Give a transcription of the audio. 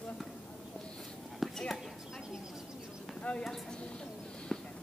I keep pushing you over there. Oh yeah.